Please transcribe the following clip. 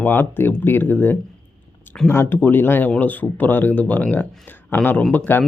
வாத்து எப்படி இருக்குது, நாட்டுக்கோழிலாம் எவ்வளோ சூப்பராக இருக்குது பாருங்கள். ஆனால் ரொம்ப கம்மி.